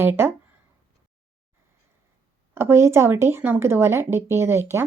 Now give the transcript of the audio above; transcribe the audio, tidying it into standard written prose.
അപ്പോൾ ഈ ചവിട്ടി നമുക്കിതുപോലെ ഡിപ്പ് ചെയ്ത് വെക്കാം.